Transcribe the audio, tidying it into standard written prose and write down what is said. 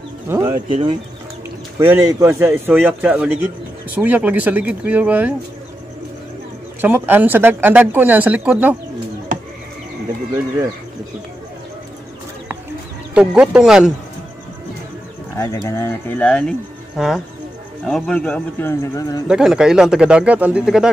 Huh? Ah, tinong. Kuya ni ikuan sa suyak sa maligid. Suyak lagi sa ligid kuya ba? Samot an sa dag ang dagko niya sa likod no. Dagko ba dira? Likod. Tugotungan. Ah, dagan na kailangan ni. Ha? Ang abot ko lang sa dagat. Daghan nakailan taga dagat, andi taga dagat.